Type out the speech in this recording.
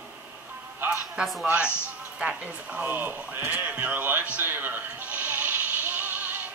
That's a lot. That is a lot. Babe, you're a lifesaver.